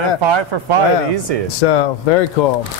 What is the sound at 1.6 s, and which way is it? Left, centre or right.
Speech, left.